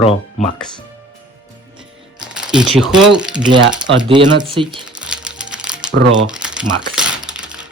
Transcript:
Pro Max. І чехол для 11 Pro Max.